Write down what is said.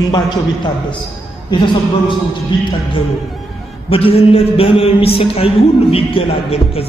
እንባቸው ቢታበስ፣ የተሰበሩ ሰዎች ቢጠገኑ፣ በድህነት በህመም የሚሰቃዩ ሁሉ ቢገላገሉ።